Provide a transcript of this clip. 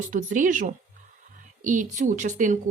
Ось тут зріжу і цю частинку.